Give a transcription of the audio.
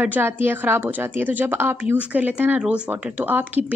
जाती है, ख़राब हो जाती है। तो जब आप यूज़ कर लेते हैं ना रोज़ वाटर, तो आपकी।